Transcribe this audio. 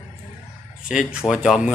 Seb tshuav cov.